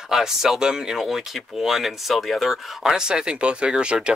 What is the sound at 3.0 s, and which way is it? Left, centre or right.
Speech, right.